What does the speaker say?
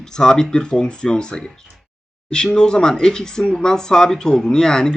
Sabit bir fonksiyonsa gelir. Şimdi o zaman fx'in buradan sabit olduğunu yani